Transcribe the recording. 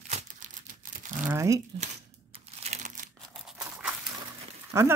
All right. I'm not